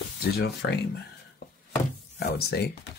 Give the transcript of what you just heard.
Digital frame, I would say.